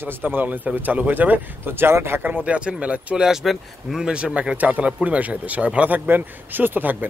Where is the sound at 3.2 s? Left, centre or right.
Centre.